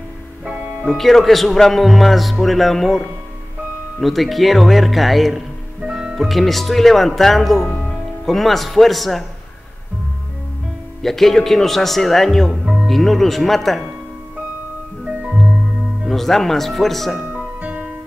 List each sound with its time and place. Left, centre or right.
0.8 s speech: centre
5.8 s music: centre
6.1 s speech: centre
11.0 s speech: centre
15.0 s music: centre
16.1 s speech: centre
17.2 s music: right